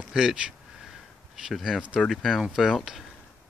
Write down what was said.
Pitch should have 30-pound felt.